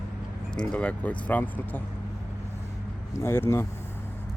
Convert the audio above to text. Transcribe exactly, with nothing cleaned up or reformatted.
Недалеко від Франкфурта. Навірно.